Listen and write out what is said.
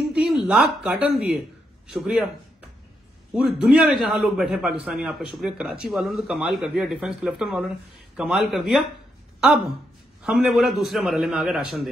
3-3 lakh carton दिए, शुक्रिया। पूरी दुनिया में जहां लोग बैठे पाकिस्तानी, आपका शुक्रिया। कराची वालों ने तो कमाल कर दिया, डिफेंस क्लिफ्टन वालों ने कमाल कर दिया। अब हमने बोला दूसरे मरहले में आगे राशन दे।